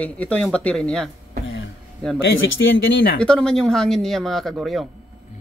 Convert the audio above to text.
Ito yung battery niya. Ayan. Yan, battery. Kaya 60 yan kanina. Ito naman yung hangin niya, mga kagoryo.